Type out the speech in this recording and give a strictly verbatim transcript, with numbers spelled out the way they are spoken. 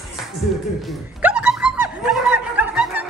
Come on, come on, come on, come on, come on, come on.